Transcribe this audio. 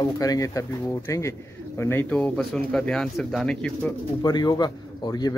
वो करेंगे तभी वो उठेंगे, और नहीं तो बस उनका ध्यान सिर्फ दाने के ऊपर ही होगा। और ये।